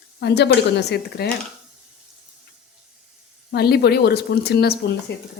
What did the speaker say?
மஞ்சள் பொடி கொஞ்சம் சேர்த்துக்கிறேன். மல்லிப்பொடி ஒரு ஸ்பூன் சின்ன ஸ்பூனில் சேர்த்துக்கிறேன்.